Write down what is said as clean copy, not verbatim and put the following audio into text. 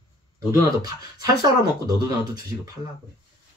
너도 나도 살 사람 없고 너도 나도 주식을 팔라고 해.